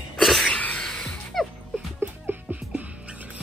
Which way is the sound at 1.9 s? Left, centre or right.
Right.